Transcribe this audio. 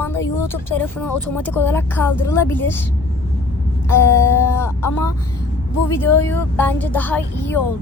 Anda YouTube tarafından otomatik olarak kaldırılabilir. Ama bu videoyu bence daha iyi oldu.